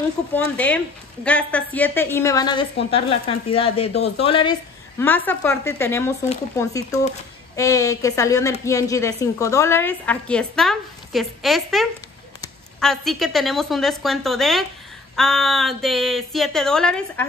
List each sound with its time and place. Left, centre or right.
0.3 s a woman's voice: centre